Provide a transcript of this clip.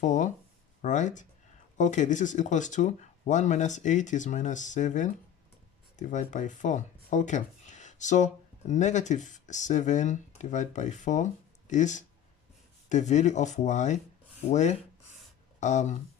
4, right? Okay, this is equals to 1 minus 8 is minus 7 divided by 4. Okay, so negative 7 divided by 4 is the value of y where